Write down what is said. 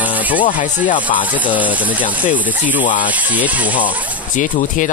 不过还是要把这个怎么讲队伍的记录啊，截图哈，截图贴到。